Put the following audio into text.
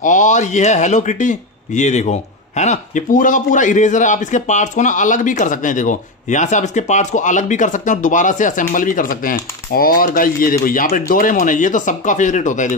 और ये है हेलो किटी, ये देखो है ना, ये पूरा का पूरा इरेजर है। आप इसके पार्ट्स को ना अलग भी कर सकते हैं, देखो यहाँ से आप इसके पार्ट्स को अलग भी कर सकते हैं और दोबारा से असेंबल भी कर सकते हैं। और गाइस ये देखो यहाँ पे डोरेमोन है, ये तो सबका फेवरेट होता है।